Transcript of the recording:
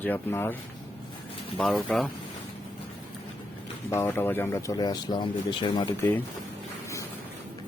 যে আপনার 12টা বাজে আমরা চলে আসলাম বিদেশের মাটিতে।